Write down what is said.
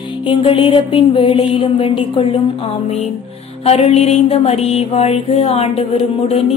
எங்கள் இறப்பின் வேளையிலும் வேண்டிக் கொள்ளும். ஆமேன். அருள் நிறைந்த மரியே வாழ்க, ஆண்டவர் உம்முடனே.